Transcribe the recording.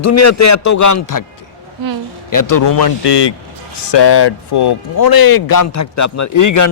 দুনিয়াতে এত গান থাকতে, এত romantic, sad, folk অনেক গান থাকতে আপনার এই গান।